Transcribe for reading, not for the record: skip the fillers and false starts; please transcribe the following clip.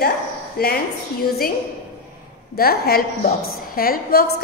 The blanks using the help box. Help box.